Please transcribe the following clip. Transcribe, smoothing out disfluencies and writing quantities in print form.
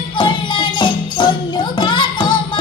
കൊള്ളണേ പൊന്നു കാരണോ.